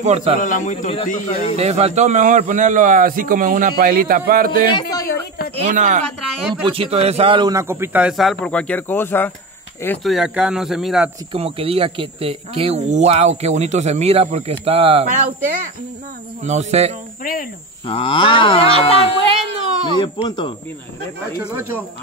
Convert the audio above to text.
Importa. Solo la muy tortilla. Te faltó mejor ponerlo así como en una paelita aparte. Un puchito de sal, una copita de sal por cualquier cosa. Esto de acá no se mira así como que diga que wow, qué bonito se mira porque está. Para usted, no sé. Pruébelo. Ah. Está bueno. Medio punto. 8.